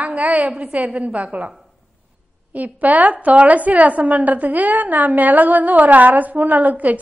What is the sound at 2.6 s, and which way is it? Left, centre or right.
A woman's voice, right.